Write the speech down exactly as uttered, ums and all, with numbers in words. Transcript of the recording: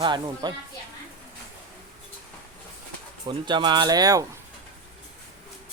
ผ้านู่นไป ฝนจะมาแล้ว